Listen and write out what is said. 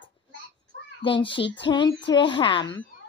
Then she turned to him.